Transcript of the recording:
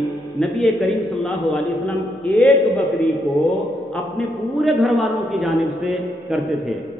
नबी करीम सल्लल्लाहु अलैहि वसल्लम एक बकरी को अपने पूरे घर वालों की जानिब से करते थे।